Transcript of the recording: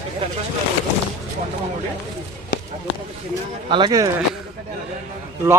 అలాగే.